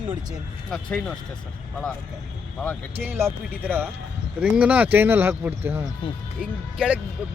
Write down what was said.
ನೋಡಿ chain. Chain ಅಷ್ಟೇ sir, ಭಾಳ ಭಾಳ ಗಟ್ಟಿ. ಚೈನ್ ಹಾಕ್ಬಿಟ್ಟು ಈ ಥರ. ರಿಂಗ್ನ ಚೈನಲ್ಲಿ ಹಾಕ್ಬಿಡ್ತೀವಿ, ಹಾಂ. ಹಿಂಗೆ ಕೆಳಗೆ.